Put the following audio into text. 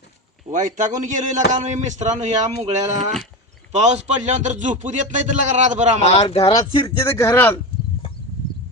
वैतागून गेलोय लगा मित्रांनो ह्या मुंगळ्याला. पाऊस पडल्यानंतर झोपू देत नाही तर लगा रातभर आम्हाला. अरे घरात शिरते तर घरात.